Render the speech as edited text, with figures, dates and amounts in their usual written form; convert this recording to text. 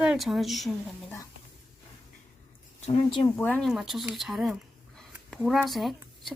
정해주시면 됩니다. 저는 지금 모양에 맞춰서 자른 보라색.